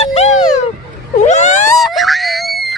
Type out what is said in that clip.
Wow!